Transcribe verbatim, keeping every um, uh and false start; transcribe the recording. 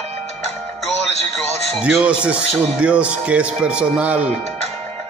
God is a God, folks. Dios es un Dios que es personal.